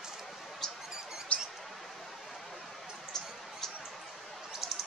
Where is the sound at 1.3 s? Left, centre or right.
Left.